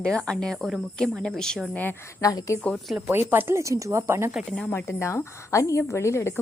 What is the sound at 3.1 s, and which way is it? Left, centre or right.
Speech, right.